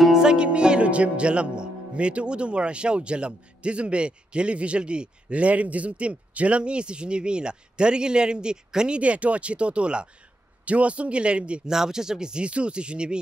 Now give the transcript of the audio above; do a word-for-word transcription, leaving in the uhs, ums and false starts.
상기 미로 jem jalam la metu udum wara shau jalam dizumbe geli visual gi lerim dizum tim jalam i si shuni bi la darigi lerim di gani de to chi to to la jiwa sum gi lerim di nabu cha gi zisu si shuni bi.